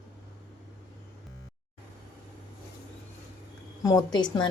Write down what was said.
మూత తీస్తున్నాను.